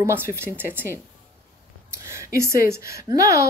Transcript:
Romans 15:13. It says, now